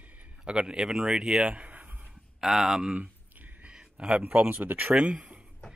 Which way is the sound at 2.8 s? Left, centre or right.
Right.